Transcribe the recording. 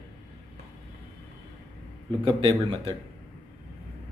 Lookup table method.